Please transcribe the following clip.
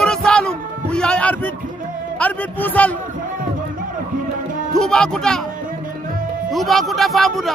Buuru Saalum bu yaay arbitre, arbitre puusal. Toubacouta, Toubacouta Fambouda.